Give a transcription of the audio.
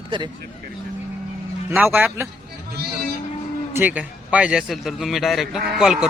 करे. नाव काय आपलं? ठीक आहे, पाहिजे असेल तर तुम्ही डायरेक्ट कॉल करू.